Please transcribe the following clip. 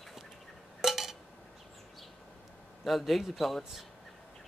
Now the daisy pellets.